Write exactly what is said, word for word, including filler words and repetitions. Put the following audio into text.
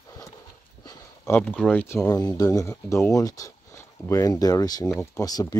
Upgrade on the, the old when there is, you know, possibility.